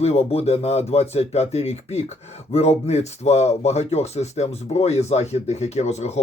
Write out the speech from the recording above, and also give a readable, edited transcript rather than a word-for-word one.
Буде на 25 рік пік виробництва багатьох систем зброї західних, які розраховані.